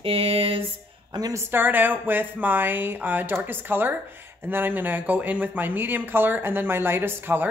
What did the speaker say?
Is I'm going to start out with my darkest color, and then I'm going to go in with my medium color and then my lightest color.